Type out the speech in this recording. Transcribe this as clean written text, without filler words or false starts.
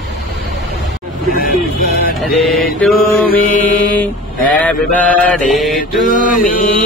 Birthday to me, happy birthday to me.